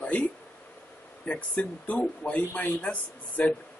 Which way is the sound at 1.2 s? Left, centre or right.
Left.